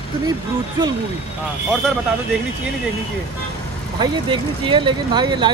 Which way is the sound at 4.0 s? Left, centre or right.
Centre.